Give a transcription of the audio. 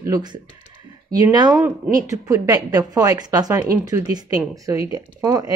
Looks, you now need to put back the 4x plus 1 into this thing. So you get 4x.